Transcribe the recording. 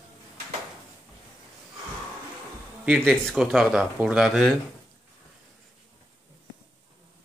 Bir detski otaq da buradadır.